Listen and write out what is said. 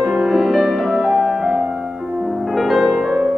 (no speech)